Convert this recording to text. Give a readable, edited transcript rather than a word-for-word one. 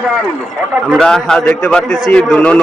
আমরা দেখতে পারতেছি দুনো।